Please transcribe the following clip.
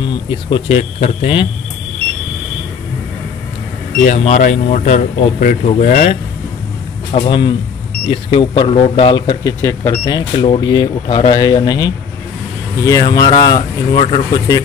हम इसको चेक करते हैं। ये हमारा इन्वर्टर ऑपरेट हो गया है। अब हम इसके ऊपर लोड डाल करके चेक करते हैं कि लोड ये उठा रहा है या नहीं। ये हमारा इन्वर्टर को चेक।